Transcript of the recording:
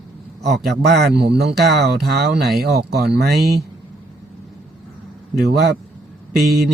ออกจากบ้านผมต้องก้าวเท้าไหนออกก่อนไหม หรือว่าปี